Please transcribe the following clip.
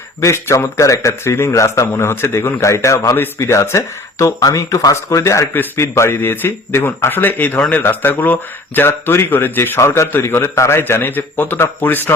বেশ চমৎকার একটা থ্রিলিং রাস্তা মনে হচ্ছে। দেখুন গাড়িটা ভালো স্পিডে আছে, তো আমি একটু ফাস্ট করে দিয়ে আর একটু স্পিড বাড়িয়ে দিয়েছি। দেখুন আসলে এই ধরনের রাস্তাগুলো যারা তৈরি করে, যে সরকার তৈরি করে, তারাই জানে যে কতটা পরিশ্রম।